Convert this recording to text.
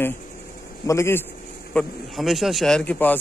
मतलब कि हमेशा शहर के पास।